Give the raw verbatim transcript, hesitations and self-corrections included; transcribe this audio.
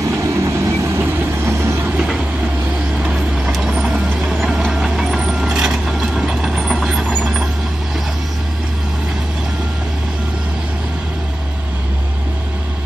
(no speech)